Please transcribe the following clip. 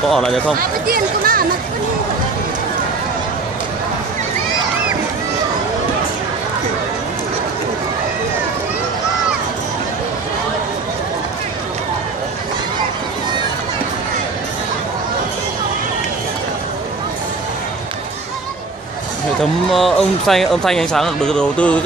Có ở lại được không? Hệ thống âm thanh ánh sáng được đầu tư.